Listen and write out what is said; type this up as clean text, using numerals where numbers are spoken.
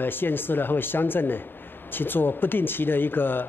县市呢和乡镇呢，去做不定期的一个。